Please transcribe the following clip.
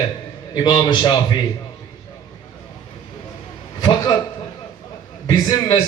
İmam-ı Şafii. Fakat bizim